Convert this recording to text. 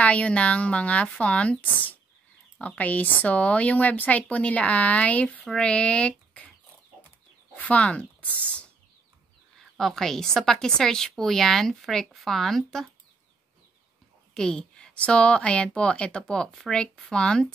Tayo ng mga fonts. Okay, so yung website po nila ay Freek Fonts. Okay, so paki-search po yan, Freek Font. Okay, so ayan po, ito po, Freek Font.